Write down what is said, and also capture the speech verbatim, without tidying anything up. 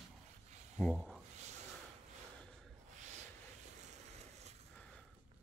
Wow.